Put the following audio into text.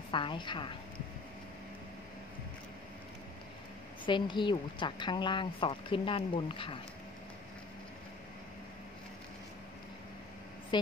ซ้ายค่ะ เส้นที่อยู่จากข้างล่างสอดขึ้นด้านบนค่ะ เส้